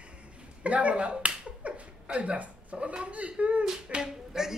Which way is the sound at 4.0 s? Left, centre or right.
Centre.